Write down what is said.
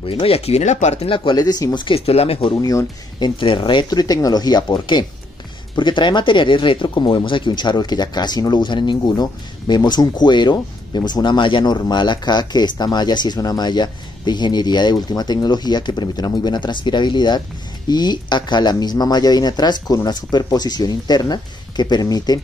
Bueno, y aquí viene la parte en la cual les decimos que esto es la mejor unión entre retro y tecnología. ¿Por qué? Porque trae materiales retro, como vemos aquí un charol que ya casi no lo usan en ninguno. Vemos un cuero, vemos una malla normal acá, que esta malla sí es una malla de ingeniería de última tecnología que permite una muy buena transpirabilidad. Y acá la misma malla viene atrás con una superposición interna que permite